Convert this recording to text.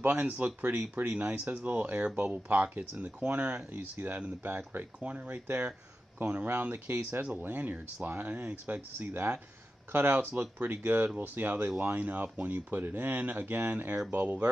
Buttons look pretty nice. Has little air bubble pockets in the corner. You see that in the back right corner right there. Going around the case, has a lanyard slot. I didn't expect to see that. Cutouts look pretty good. We'll see how they line up when you put it in. Again, air bubble.